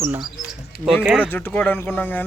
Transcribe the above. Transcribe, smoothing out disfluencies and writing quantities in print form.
మేము కూడా జుట్టు కూడా అనుకున్నాం కానీ.